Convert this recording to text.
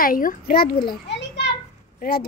Are you? Red. Red.